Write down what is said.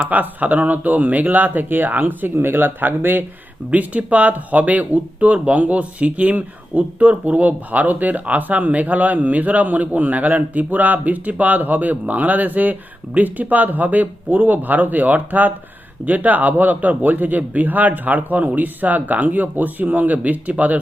আকাশ সাধারণত মেঘলা থেকে আংশিক মেঘলা থাকবে। বৃষ্টিপাত হবে উত্তরবঙ্গ, সিকিম, উত্তর পূর্ব ভারতের আসাম, মেঘালয়, মিজোরাম, মণিপুর, নাগাল্যান্ড, ত্রিপুরা। বৃষ্টিপাত হবে বাংলাদেশে, বৃষ্টিপাত হবে পূর্ব ভারতে, অর্থাৎ যেটা আবহাওয়া দপ্তর বলছে যে বিহার, ঝাড়খণ্ড, উড়িষ্যা, গাঙ্গেয় পশ্চিমবঙ্গে বৃষ্টিপাতের।